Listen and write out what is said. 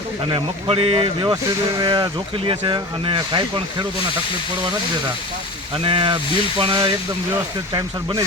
અને મગફળી વ્યવસ્થિત રીતે જોખી લે છે અને કાંઈ પણ ખેડૂતોને તકલીફ પડવા નથી દેતા અને બિલ પણ એકદમ વ્યવસ્થિત ટાઈમસર બની.